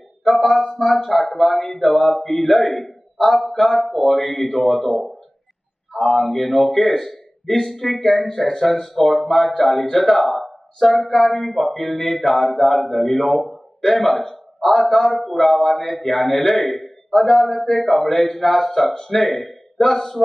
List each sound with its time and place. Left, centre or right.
0.2 s a man's voice: centre